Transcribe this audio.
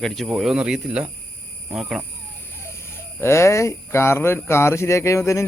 അടിച്ച് പോയോന്നറിയത്തില്ല, നോക്കണം. കാറ് ശരിയാക്കി കഴിയുമ്പോഴത്തേനും.